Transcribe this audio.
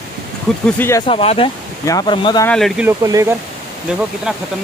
खुदकुशी जैसा बात है, यहाँ पर मत आना लड़की लोग को लेकर। देखो कितना खतरनाक।